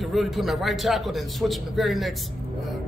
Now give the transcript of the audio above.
Really put him at right tackle, then switch him the very next.